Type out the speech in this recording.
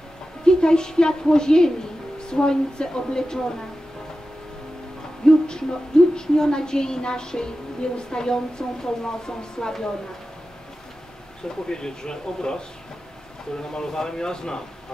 Witaj, światło ziemi, w słońce obleczona, jutrznio nadziei naszej nieustającą pomocą wsławiona. Chcę powiedzieć, że obraz, który namalowałem, ja znam.